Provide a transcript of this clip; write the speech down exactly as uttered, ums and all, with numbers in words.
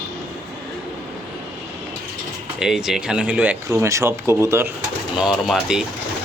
এই যে এখানে হইলো এক রুমে সব কবুতর, নর মাদি।